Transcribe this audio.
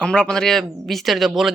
আমরা আপনাদেরকে বিস্তারিত বলে।